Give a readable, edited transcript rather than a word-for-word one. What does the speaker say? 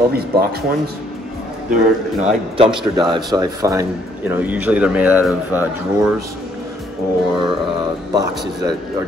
All these box ones, they're, you know, I dumpster dive, so I find, you know, usually they're made out of drawers or boxes that are